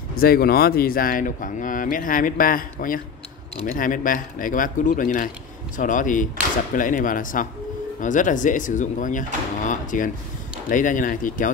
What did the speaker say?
Dây của nó thì dài được khoảng mét 2 mét 3 các bác nhá. Khoảng mét 2 mét 3. Đấy, các bác cứ đút vào như này. Sau đó thì sập cái lẫy này vào là xong. Nó rất là dễ sử dụng các bác nhá. Đó, chỉ cần lấy ra như này thì kéo.